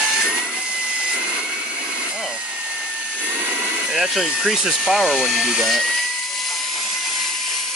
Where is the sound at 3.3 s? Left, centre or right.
Right.